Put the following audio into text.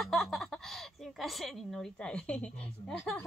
新幹線に乗りたい。新幹線。